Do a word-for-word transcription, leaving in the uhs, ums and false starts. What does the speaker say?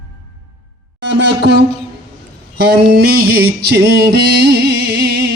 మనకు అన్ని ఇచ్చింది.